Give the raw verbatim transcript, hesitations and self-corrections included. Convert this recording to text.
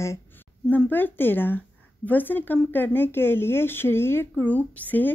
है। नंबर तेरह, वज़न कम करने के लिए शारीरिक रूप से।